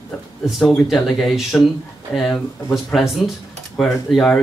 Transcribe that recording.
The Soviet delegation was present, where the Irish.